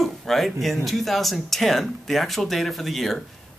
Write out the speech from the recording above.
Right? In 2010, the actual data for the year,